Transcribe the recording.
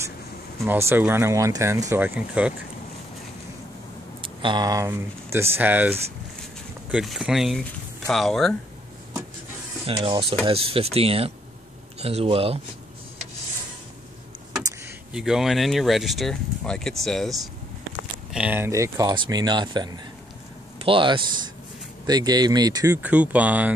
I'm also running 110 so I can cook. This has good clean power, and it also has 50 amp as well. You go in and you register like it says, and it cost me nothing. Plus, they gave me 2 coupons.